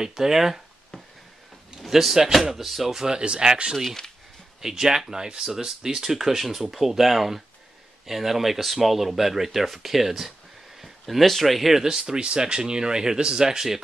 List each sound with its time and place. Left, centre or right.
0.0 s speech: centre
1.8 s speech: centre
3.1 s speech: right
4.6 s speech: centre
10.8 s speech: centre
11.7 s speech: centre
12.2 s speech: right